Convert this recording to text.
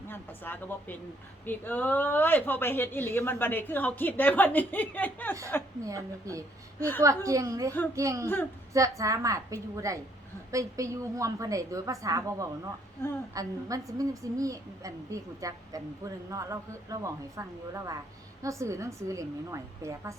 งานภาษาก็บ่เป็นบิ๊กเอ้ยพอไปเฮ็ดอีหลีมันบ่ได้คือเฮาคิดได้บัดนี้ แม่นอยู่พี่พี่ก็ว่าเก่งเด้เก่งจะสามารถไปอยู่ได้ไปอยู่ร่วมเพิ่นได้โดยภาษาบ่เว้าเนาะ อันมันสิมีอันพี่รู้จักกันผู้หนึงเนาะเราคือเราเว้าให้ฟังอยู่แล้วว่าเราซื้อหนังสือเล่มน้อยๆแปลภา